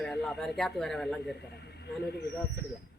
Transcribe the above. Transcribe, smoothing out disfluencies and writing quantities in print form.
വെള്ളം പെരയ്ക്കകത്ത് വരെ വെള്ളം കയറി കിടക്കും. ഞാനൊരു വിധവ സ്ത്രീയാണ്.